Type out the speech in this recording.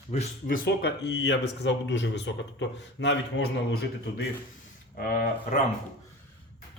Висока і, я би сказав, дуже висока. Тобто навіть можна ложити туди рамку.